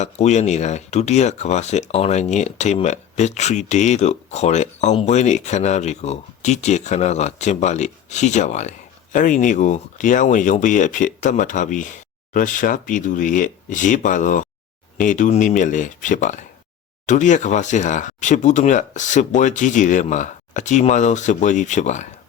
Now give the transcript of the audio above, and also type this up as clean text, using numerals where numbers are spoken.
9ရက်နေ့တိုင်းဒုတိယကမ္ဘာစစ်အောင်နိုင်ခြင်းအထိမ်းအမှတ် Victory Day လို့ခေါ်တဲ့အောင်ပွဲနေ့အခမ်းအနားတွေကိုကြီးကျယ်ခမ်းနားစွာကျင်းပလေ့ရှိကြပါတယ်။အဲ့ဒီနေ့ကိုတရားဝင်ရုံးပိတ်ရက်အဖြစ်သတ်မှတ်ထားပြီးရုရှားပြည်သူတွေရဲ့အရေးပါသောနေ့ထူးနေ့မြတ်လည်းဖြစ်ပါတယ်။ဒုတိယကမ္ဘာစစ်ဟာဖြစ်ဖူးသမျှစစ်ပွဲကြီးတွေထဲမှာအကြီးမားဆုံးစစ်ပွဲကြီးဖြစ်ပါတယ်။